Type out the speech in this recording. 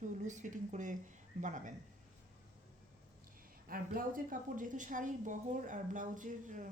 Loose fitting করে বানাবেন। আর ব্লাউজের কাপড় যেহেতু শাড়ির বহর আর ব্লাউজের